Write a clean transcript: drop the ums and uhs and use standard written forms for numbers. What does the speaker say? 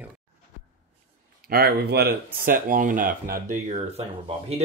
All right, we've let it set long enough. Now do your thing, Bob. He